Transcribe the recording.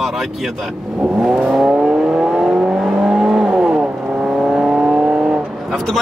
Ракета.